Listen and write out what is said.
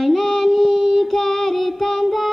Baina nik aretan.